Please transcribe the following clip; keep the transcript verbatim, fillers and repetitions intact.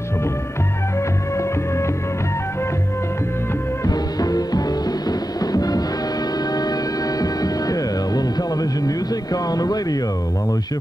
Yeah, a little television music on the radio. Lalo Schifrin.